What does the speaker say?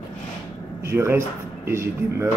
Je reste et je demeure.